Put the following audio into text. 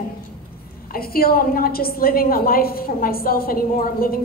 I feel I'm not just living a life for myself anymore, I'm living